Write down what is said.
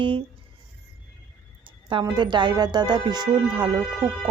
তা আমাদের ড্রাইভার দাদা ভীষণ ভালো, খুব।